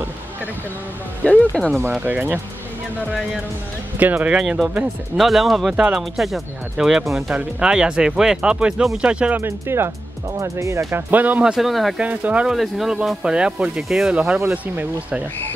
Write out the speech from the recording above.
¿Crees que no nos van a Yo digo que no nos van a regañar. Ya nos regañaron una vez. Que nos regañen dos veces. No, le vamos a preguntar a la muchacha, fíjate. Le voy a preguntar bien. Ah, ya se fue. Ah, pues no, muchacha, era mentira. Vamos a seguir acá. Bueno, vamos a hacer unas acá en estos árboles y no los vamos para allá porque aquello de los árboles sí me gusta ya.